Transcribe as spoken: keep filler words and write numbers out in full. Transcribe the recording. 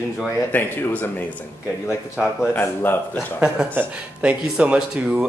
Enjoy it? Thank you. It was amazing. Good. You like the chocolates? I love the chocolates. Thank you so much to